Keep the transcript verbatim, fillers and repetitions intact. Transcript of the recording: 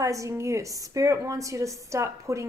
You. Spirit wants you to start putting